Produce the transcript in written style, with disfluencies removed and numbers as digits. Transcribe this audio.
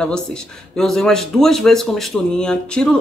Vocês. Eu usei umas duas vezes com misturinha, tiro.